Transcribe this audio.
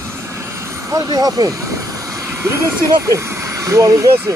How did it happen? You didn't see nothing. You were reversing.